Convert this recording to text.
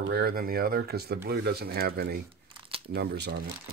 Rare than the other because the blue doesn't have any numbers on it.